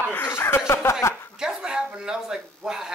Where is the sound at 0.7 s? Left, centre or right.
Left.